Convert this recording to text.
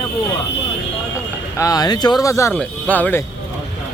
ആ, ഇനി ചോറ് ബസാറിൽ വാ അവിടെ.